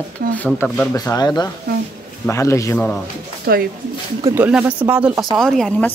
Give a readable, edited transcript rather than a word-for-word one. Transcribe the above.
سنتر درب سعادة، محل الجنرال. طيب ممكن تقول لنا بس بعض الأسعار يعني مثلا.